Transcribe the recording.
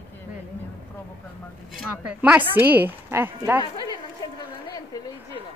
Che mi provoca il mal di gola. Ma sì, dai. Ma quelli non c'entrano niente, Luigino.